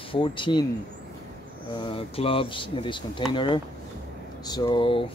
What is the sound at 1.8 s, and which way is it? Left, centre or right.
Speech, left.